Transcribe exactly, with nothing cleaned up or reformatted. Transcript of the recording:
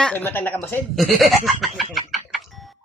May matang nakamasid.